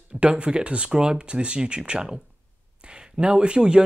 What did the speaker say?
Don't forget to subscribe to this YouTube channel. Now, if you're